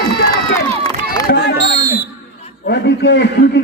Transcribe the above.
ওদিকে।